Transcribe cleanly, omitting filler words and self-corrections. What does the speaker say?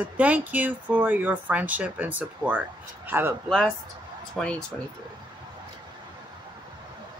Thank you for your friendship and support. Have a blessed 2023.